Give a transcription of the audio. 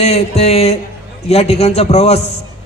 ते या ठिकाणचा प्रवास.